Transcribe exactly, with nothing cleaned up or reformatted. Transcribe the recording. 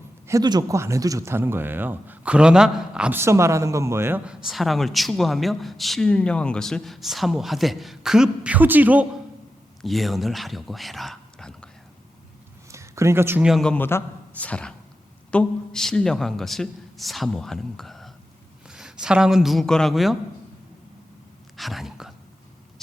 해도 좋고 안 해도 좋다는 거예요. 그러나 앞서 말하는 건 뭐예요? 사랑을 추구하며 신령한 것을 사모하되 그 표지로 예언을 하려고 해라 라는 거예요. 그러니까 중요한 건 뭐다? 사랑. 또 신령한 것을 사모하는 것. 사랑은 누구 거라고요? 하나님 것.